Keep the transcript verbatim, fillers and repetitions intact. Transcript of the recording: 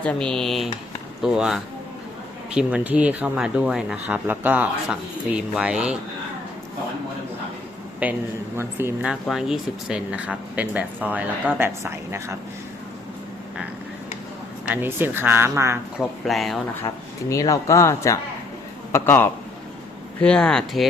จะมีตัว พิมพ์วันที่เข้ามาด้วยนะครับ แล้วก็สั่งฟิล์มไว้ เป็นม้วนฟิล์มหน้ากว้าง ยี่สิบ เซนนะครับ เป็นแบบฟอยล์แล้วก็แบบใสนะครับ อ่า อันนี้สินค้ามาครบแล้วนะครับ ทีนี้เราก็จะ ประกอบ เพื่อ test.